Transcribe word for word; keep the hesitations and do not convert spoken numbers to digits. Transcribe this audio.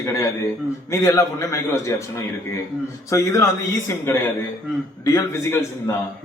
கிடையாது. மீதி எல்லா போன்லயும் மைக்ரோ எஸ்டி ஆப்ஷனும் இருக்கு. சோ இதுல வந்து இ சிம் கிடையாது, dual physical sim தான்.